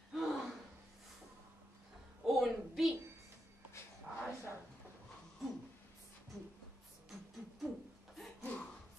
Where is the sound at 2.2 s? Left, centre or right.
Centre.